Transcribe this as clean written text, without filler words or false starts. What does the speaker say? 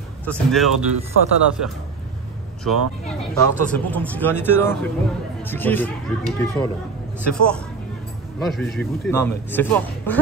Ça, c'est une erreur de fatale à faire. Tu vois? Alors, toi, c'est bon ton petit granité là? C'est bon. Tu kiffes? Je vais goûter ça là. C'est fort? Non, je vais goûter. Non, mais c'est fort.